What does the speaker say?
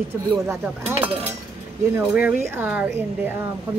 To blow that up either. You know, where we are in the